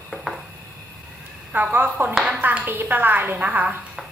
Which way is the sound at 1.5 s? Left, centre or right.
Right.